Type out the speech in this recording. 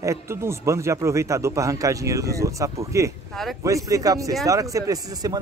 É tudo uns bandos de aproveitador pra arrancar dinheiro dos outros. Sabe por quê? Vou explicar pra vocês. Na hora que você precisa, você manda.